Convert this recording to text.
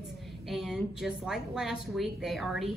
And just like last week, they already